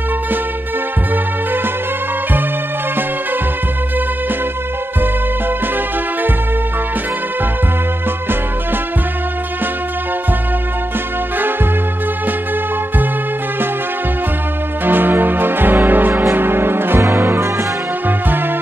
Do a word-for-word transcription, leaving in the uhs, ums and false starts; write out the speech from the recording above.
(no speech)